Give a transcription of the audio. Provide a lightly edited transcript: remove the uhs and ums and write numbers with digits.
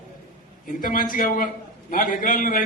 ఎంత మంచిగా 4 ఎకరాలను.